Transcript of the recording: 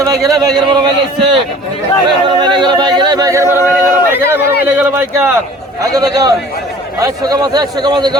ব্যাগের বড় বাইক এসছে, বড় বাইক গেল, বাইকের বড় বাইক গেল, বাইকের বড় বাইক গেল, বাইকার আগে দেখুন 100 কম আছে, 100 কম আছে।